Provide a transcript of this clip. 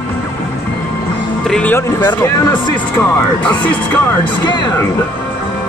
Trillion Inferno. Scan assist card. Assist card scanned.